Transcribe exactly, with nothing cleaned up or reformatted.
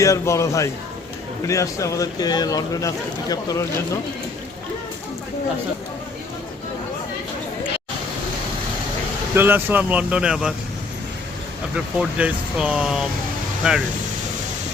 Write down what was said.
আর বড় ভাই উনি আসছে আমাদেরকে লন্ডনে আজকে পিক আপ করার জন্য। চলে আসলাম লন্ডনে আবার after four days from Paris.